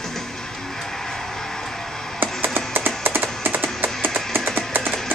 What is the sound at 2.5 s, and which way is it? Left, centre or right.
Music, right.